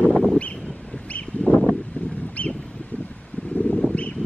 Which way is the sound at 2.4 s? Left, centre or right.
Left.